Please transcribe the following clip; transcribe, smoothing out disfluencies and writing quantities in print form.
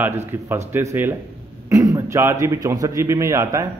आज इसकी first day cell है। 4 GB 64 GB में ये आता है।